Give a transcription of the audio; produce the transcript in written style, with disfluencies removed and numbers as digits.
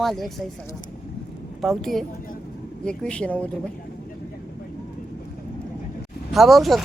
माल एक साईज सगळा. पावती आहे, 2190 रुपये. हा बघू शकतो.